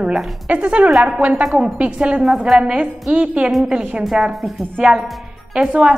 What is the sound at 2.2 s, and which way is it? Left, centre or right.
A woman's voice, centre.